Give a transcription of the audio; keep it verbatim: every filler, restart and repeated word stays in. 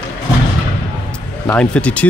nine fifty-two.